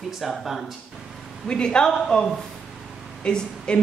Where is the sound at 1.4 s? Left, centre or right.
Centre.